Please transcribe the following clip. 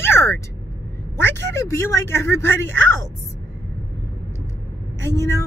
Weird. Why can't he be like everybody else? And you know,